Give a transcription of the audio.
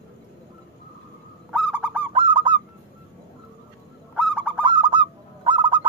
(no speech)